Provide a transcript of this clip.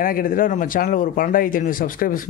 ஏன்னா கிட்டத்தட்ட நம்ம சேனலில் ஒரு 12,500 சப்ஸ்கிரைபர்ஸ்.